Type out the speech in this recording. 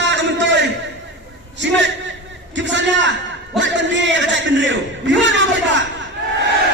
Ka myntoi shimet, kim salia, wat ban die ïa ka jaitbynriew. Phi hun mo paidbah?